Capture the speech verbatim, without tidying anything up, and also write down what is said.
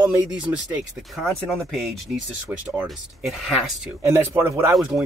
Made these mistakes. The content on the page needs to switch to artist. It has to. And that's part of what I was going